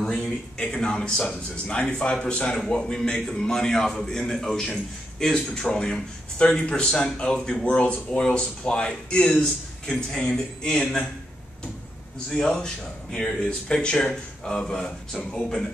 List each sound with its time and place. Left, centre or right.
0.0 s a sound: centre
0.7 s speech: centre
12.3 s speech: centre